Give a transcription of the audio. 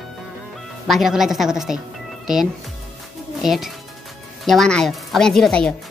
बाँकी रहेकोलाई जस्ताको तस्तै 10 8, यहाँ 1 आयो। अब यहाँ 0 चाहियो।